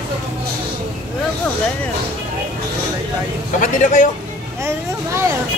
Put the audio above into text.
Kapatid na kayo?